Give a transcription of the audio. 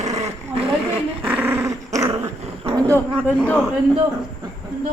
എന്തോ എന്തോ എന്തോ.